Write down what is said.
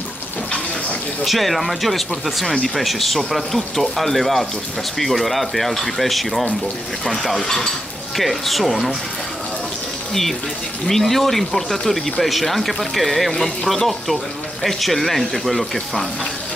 C'è la maggiore esportazione di pesce, soprattutto allevato, tra spigole, orate e altri pesci, rombo e quant'altro, che sono i migliori importatori di pesce, anche perché è un prodotto eccellente quello che fanno.